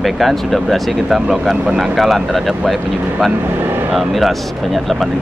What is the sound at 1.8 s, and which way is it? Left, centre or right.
Speech, centre.